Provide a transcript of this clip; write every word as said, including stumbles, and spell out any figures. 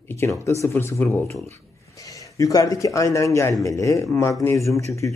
iki nokta sıfır sıfır volt olur. Yukarıdaki aynen gelmeli. Magnezyum çünkü.